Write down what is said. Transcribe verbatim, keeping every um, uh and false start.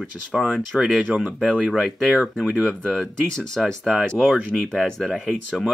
which is fine. Straight edge on the belly right there. Then we do have the decent sized thighs, large knee pads that I hate so much.